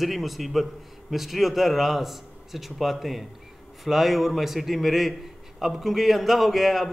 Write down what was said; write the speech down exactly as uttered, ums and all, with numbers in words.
मुसीबत। मिस्ट्री होता है राज, से छुपाते हैं। Fly over my city, मेरे, अब क्योंकि ये अंधा हो गया है, अब।